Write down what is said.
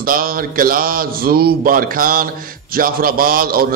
किला, zoo, barchan, Jafrabad और।